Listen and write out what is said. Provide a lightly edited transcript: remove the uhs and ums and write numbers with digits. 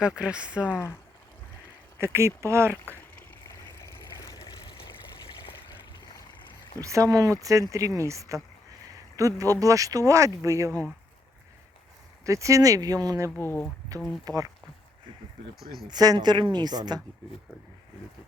Яка краса. Такий парк. В самому центрі міста. Тут б облаштувати би його, то ціни б йому не було, тому парку. Ты тут перепрыгнешь. Центр міста. Там иди переходи. Или тут.